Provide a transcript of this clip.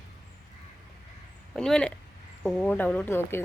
പൊന്നുമോനെ ഓ ഡൗൺലോട്ട് നോക്കി.